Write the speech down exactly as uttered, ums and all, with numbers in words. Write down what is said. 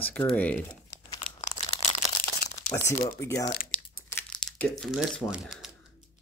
Masquerade. Let's see what we got. Get from this one.